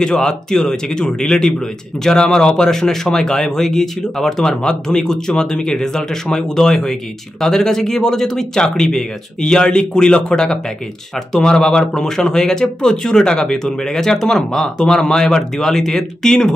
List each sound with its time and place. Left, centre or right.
0.0 s speech: centre
11.9 s speech: centre